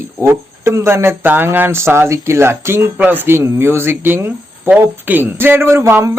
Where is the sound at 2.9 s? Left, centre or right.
Right.